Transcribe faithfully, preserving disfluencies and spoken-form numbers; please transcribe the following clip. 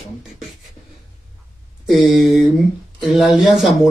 Chapultepec. Eh, en la Alianza